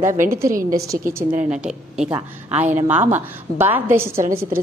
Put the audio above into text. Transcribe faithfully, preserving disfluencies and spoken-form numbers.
వెండితెర ఇండస్ట్రీకి చెందిన నటే. ఇక ఆయన మామ భారతదేశ చలనచిత్ర